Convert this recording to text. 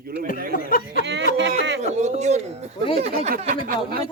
เฮ้ย ให้หยุดก็ไม่บอกนะ